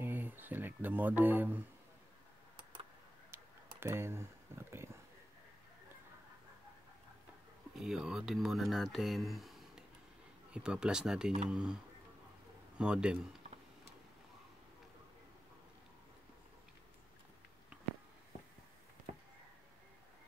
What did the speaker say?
Select the modem. Pen. Okay. I-on din muna natin. Ipa-plus natin yung modem.